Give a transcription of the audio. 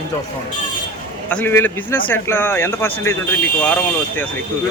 నుంచి వస్తాం. అసలు వీళ్ళ బిజినెస్ ఎట్లా, ఎంత పర్సెంటేజ్ ఉంటుంది మీకు వారంలో వస్తే అసలు ఎక్కువగా?